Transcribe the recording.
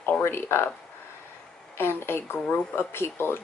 Already up, and a group of people